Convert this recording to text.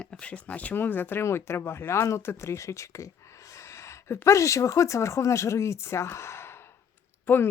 F-16. Чому їх затримують, треба глянути трішечки. Перше, що виходить, це Верховна Жриця.